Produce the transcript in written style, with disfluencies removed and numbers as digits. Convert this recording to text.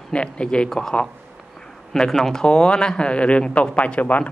អ្នកនិយាយកុហកនៅក្នុងធម៌ណារឿងទោសបច្ចុប្បន្ន។